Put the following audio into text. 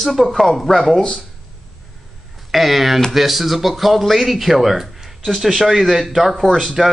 This is a book called Rebels, and this is a book called Ladykiller. Just to show you that Dark Horse